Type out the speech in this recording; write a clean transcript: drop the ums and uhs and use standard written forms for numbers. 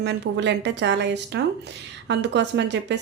పువ్వులు అంటే చాలా ఇష్టం. అందుకోసం అని చెప్పేసి.